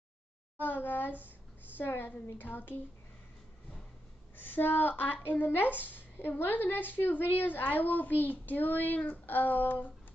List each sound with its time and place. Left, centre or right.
0.6 s a child's voice: left
4.4 s a woman's voice: left